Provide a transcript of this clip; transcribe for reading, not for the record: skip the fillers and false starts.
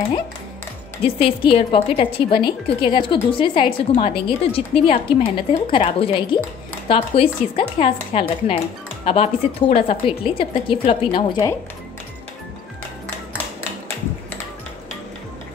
है, जिससे इसकी एयर पॉकेट अच्छी बने, क्योंकि अगर इसको दूसरे साइड से घुमा देंगे तो जितनी भी आपकी मेहनत है वो ख़राब हो जाएगी। तो आपको इस चीज़ का खास ख्याल रखना है। अब आप इसे थोड़ा सा फेंट लें जब तक ये फ्लफी ना हो जाए।